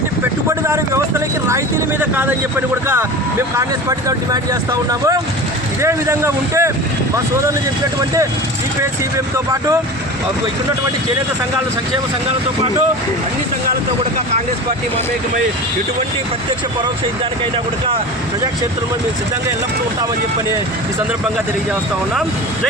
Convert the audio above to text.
పెట్టుబడిదారు వ్యవస్థలకి రాయితీల మీద కాదని చెప్పని కూడా మేము కాంగ్రెస్ పార్టీ తరఫున డిమాండ్ చేస్తూ ఉన్నాము. ఇదే విధంగా ఉంటే మా సోదరులు చెప్పినటువంటి సిపిఐ, సిపిఎంతో పాటు ఇక్కడున్నటువంటి చేనేత సంఘాలు, సంక్షేమ సంఘాలతో పాటు అన్ని సంఘాలతో కూడా కాంగ్రెస్ పార్టీ మమేకమై ఎటువంటి ప్రత్యక్ష పరోక్ష యుద్ధానికైనా కూడా ప్రజాక్షేత్రంలో మేము సిద్ధంగా ఎల్లప్పుడూ ఉంటామని చెప్పని ఈ సందర్భంగా తెలియజేస్తా ఉన్నాం.